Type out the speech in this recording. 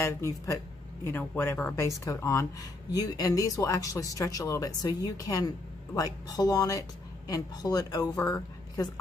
And you've put, you know, whatever, a base coat on you, and these will actually stretch a little bit, so you can like pull on it and pull it over, because